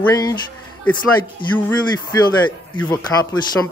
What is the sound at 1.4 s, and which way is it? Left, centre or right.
Speech, centre.